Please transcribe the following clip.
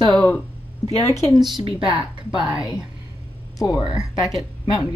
So the other kittens should be back by 4, back at Mountain View.